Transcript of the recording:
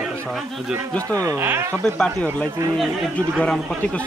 छ। हजुर। जस्तो सबै पार्टीहरूलाई चाहिँ एकजुट गराउनु कतिको?